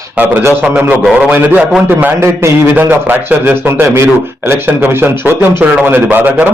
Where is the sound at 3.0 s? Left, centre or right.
Right.